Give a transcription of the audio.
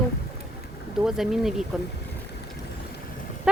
До заміни вікон.